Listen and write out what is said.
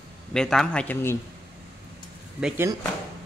B8 200.000. B9.